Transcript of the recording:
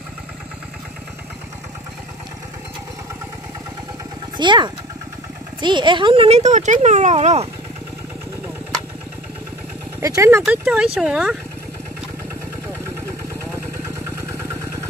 Chị à, chị em hôm nay tôi trên nó lò rồi. Em trên nó tới chơi xong á.